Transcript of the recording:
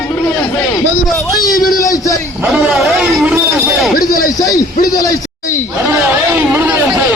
மதுரோவை விடுதலை செய், விடுதலை செய், விடுதலை செய்.